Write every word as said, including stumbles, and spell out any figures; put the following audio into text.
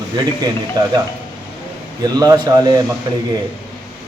ಬೇಡಿಕೆಯನ್ನಿಟ್ಟಾಗ ಎಲ್ಲ ಶಾಲೆಯ ಮಕ್ಕಳಿಗೆ.